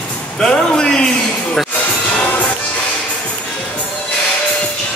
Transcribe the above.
Tão lindo!